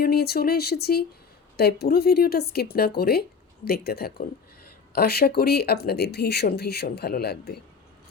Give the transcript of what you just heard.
নিয়ে চলে এসেছি, তাই পুরো ভিডিওটা স্কিপ না করে দেখতে থাকুন। আশা করি আপনাদের ভীষণ ভীষণ ভালো লাগবে।